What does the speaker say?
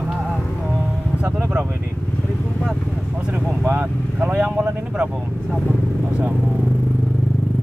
Oh, satunya berapa ini? 1004. Oh, 1004. Kalau yang molen ini berapa, Om? Sama. Oh, sama.